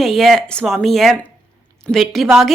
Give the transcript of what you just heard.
சுவாமிய வெற்றி வாகை.